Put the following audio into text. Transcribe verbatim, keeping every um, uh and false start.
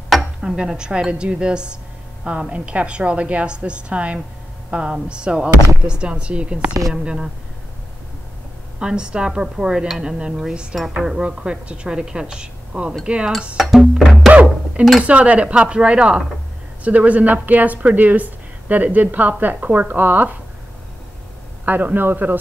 I'm gonna try to do this um, and capture all the gas this time. Um, so I'll take this down so you can see. I'm gonna unstopper, pour it in, and then restopper it real quick to try to catch all the gas. And you saw that it popped right off. So there was enough gas produced that it did pop that cork off. I don't know if it'll